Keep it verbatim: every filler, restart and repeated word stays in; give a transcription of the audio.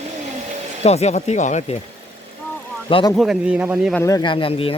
เจ้าเสียพลาสติกออกแล้วเตี๋ย เราต้องพูดกันดีนะวันนี้วันเลิกงามยามดีนะ